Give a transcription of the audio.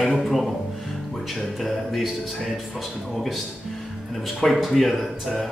Problem, which had raised its head first in August, and it was quite clear that